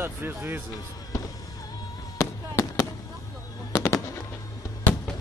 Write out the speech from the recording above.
Dat wier rieseg.